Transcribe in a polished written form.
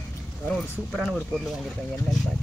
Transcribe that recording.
அப்புறம் ஒரு சூப்பரான ஒரு பொருள் வாங்கியிருக்கேன். என்னன்னு.